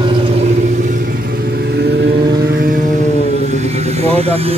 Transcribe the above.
बहुत आदमी।